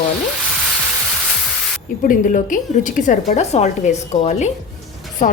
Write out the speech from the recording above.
ఇప్పుడు ఇందులోకి రుచికి సరిపడా సాల్ట్ వేసుకోవాలి.